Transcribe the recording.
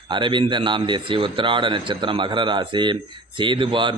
அரவிந்த நாம்தேசி உத்திராட நட்சத்திரம் மகர ராசி. சேதுபார்.